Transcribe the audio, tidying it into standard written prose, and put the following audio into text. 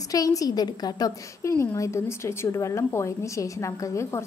Strain ചെയ്തെടുക്കുക കേട്ടോ. ഇനി നിങ്ങളിതൊന്ന് ചൂടുവെള്ളം പോയതിന് ശേഷം നമുക്കത് കുറച്ച്